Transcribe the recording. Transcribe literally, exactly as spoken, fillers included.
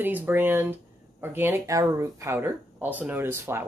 Brand organic arrowroot powder, also known as flour.